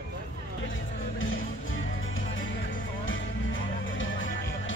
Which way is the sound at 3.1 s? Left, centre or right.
Left.